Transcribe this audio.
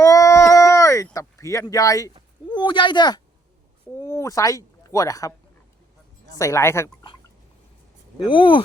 ยตะเพียนใหญ่อู้ใหญ่เถอะ อู้ไซส์กวดอะครับ ใส่หลายครับ อู้